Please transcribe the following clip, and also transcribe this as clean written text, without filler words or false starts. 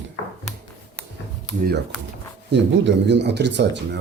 Ніякого. Ні, буде, але він отрицательный.